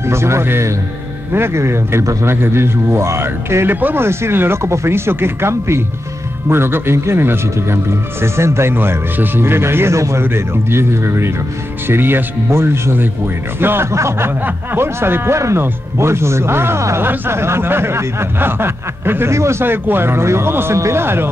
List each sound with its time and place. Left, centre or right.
0.0 s speech: right